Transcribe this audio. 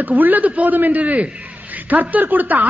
உள்ளது போதும் என்று கர்த்தர் கொடுத்த.